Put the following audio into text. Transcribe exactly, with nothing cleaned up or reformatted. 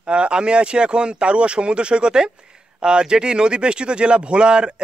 আমি আছি এখন তারুয়া সমুদ্র সৈকতে, যেটি নদী বেষ্টিত জেলা ভোলার।